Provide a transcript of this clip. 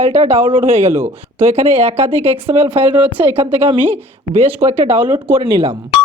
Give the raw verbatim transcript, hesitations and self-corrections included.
ফাইলটা ডাউনলোড হয়ে গেল। তো এখানে একাধিক এক্সএমএল ফাইল রয়েছে, এখান থেকে আমি বেশ কয়েকটা ডাউনলোড করে নিলাম।